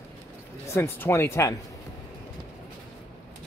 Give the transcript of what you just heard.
Since 2010.